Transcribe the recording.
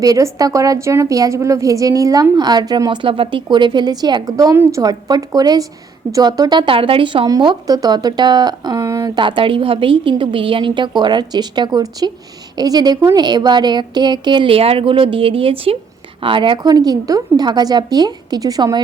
বেরেস্তা করার জন্য পেঁয়াজগুলো ভেজে নিলাম আর মশলাপাতি করে ফেলেছি একদম ঝটপট করে, যতটা তাড়াতাড়ি সম্ভব তো ততটা তাড়াতাড়িভাবেই কিন্তু বিরিয়ানিটা করার চেষ্টা করছি। এই যে দেখুন, এবার একে একে লেয়ারগুলো দিয়ে দিয়েছি। আর এখন কিন্তু ঢাকা চাপিয়ে কিছু সময়।